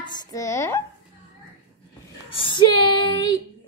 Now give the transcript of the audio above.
Laatste. C.